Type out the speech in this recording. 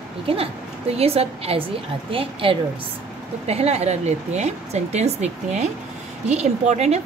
ठीक है ना। तो ये सब ऐसे आते हैं एरर्स। तो पहला एरर लेते हैं, सेंटेंस देखते हैं, ये इंपॉर्टेंट है।